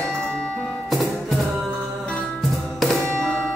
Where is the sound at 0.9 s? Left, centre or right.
Centre.